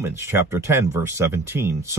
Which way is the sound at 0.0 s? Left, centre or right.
Centre.